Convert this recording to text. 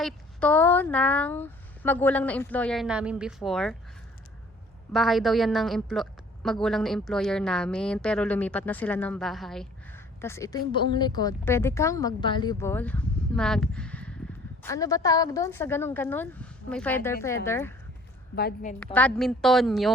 Ito ng magulang ng employer namin before. Bahay daw yan ng magulang ng employer namin. Pero lumipat na sila ng bahay. Tapos ito yung buong likod. Pwede kang mag-volleyball. Ano ba tawag doon? Sa ganon-ganon? May feather-feather? Badminton. Badminton yun.